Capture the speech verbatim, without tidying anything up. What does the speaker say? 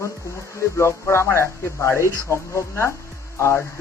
Kumortuli blog করা আমার একেবারেই সম্ভব না। আর।